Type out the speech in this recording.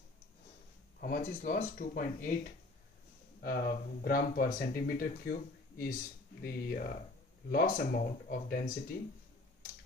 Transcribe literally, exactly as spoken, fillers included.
How much is lost? two point eight uh, gram per centimeter cube is the uh, loss amount of density.